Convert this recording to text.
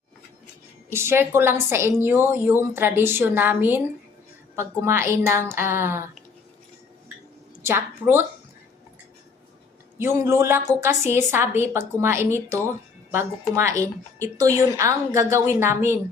I-share ko lang sa inyo yung tradisyon namin pag kumain ng jackfruit. Yung lola ko kasi sabi pag kumain nito, bago kumain, ito yun ang gagawin namin.